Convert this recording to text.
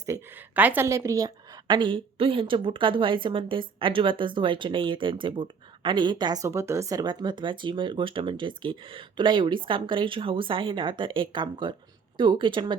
काय चाललंय प्रिया? आणि तू ह्यांचे बूट का धुवायचे म्हणतेस? अजिबातच धुवायचे नाही आहे त्यांचे बूट. आणि त्यासोबतच सर्वात महत्त्वाची गोष्ट म्हणजेच की तुला एवढीच काम करायची हौस आहे ना, तर एक काम कर, तू किचनमध्ये.